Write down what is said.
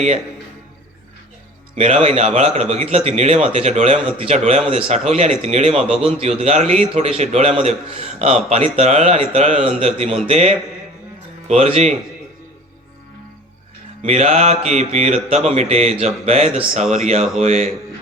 आहे. मीराबाईने आभाळाकडे बघितलं, ती निळेमा तिच्या डोळ्यामध्ये साठवली आणि ती निळेमा बघून ती उद्गारली. थोडेसे डोळ्यामध्ये पाणी तरळलं आणि तरळल्यानंतर ती म्हणते, कुंवरजी, मीरा की पीर तब मिटे जब वैद सावरिया होए.